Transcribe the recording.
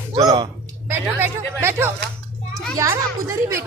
चलो। बैठो बैठो बैठो यार, आप उधर ही बैठो।